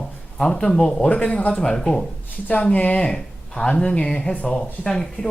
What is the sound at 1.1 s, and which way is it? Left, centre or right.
Speech, left.